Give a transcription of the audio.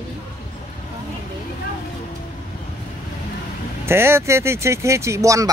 Thế chị Bon bảo.